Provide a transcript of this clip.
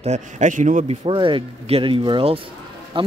Actually, you know what? Before I get anywhere else, I'm